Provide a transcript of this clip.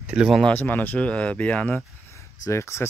Telefonlashib mana shu biyani sizlarga qisqacha.